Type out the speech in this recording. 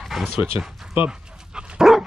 I'm switching. Bub.